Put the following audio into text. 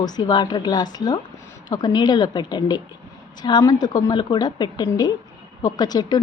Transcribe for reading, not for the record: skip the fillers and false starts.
పోసి వాటర్ గ్లాస్లో ఒక నీడలో పెట్టండి. చామంతి కొమ్మలు కూడా పెట్టండి. ఒక్క చెట్టు.